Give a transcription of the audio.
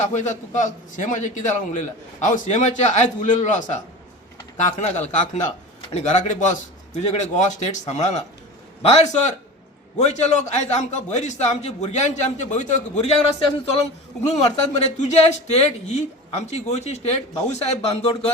दाखयता तुका सीएमाचें कित्याक लागून उलयला. हांव सीएमाचे आयज उलयल्लो आसा. कांकणां घाल कांकणां आनी घरा कडेन बस. तुजे कडेन गोवा स्टेट सांबाळना. भायर सर. गोंयचे लोक आयज आमकां भंय दिसता. आमचे भुरग्यांचे, आमचे भवितव्य, भुरग्यांक रस्त्यार चलोवन उखलून व्हरतात मरे. तुजे स्टेट ही आमची गोंयची स्टेट भाऊसाहेब बांदोडकर.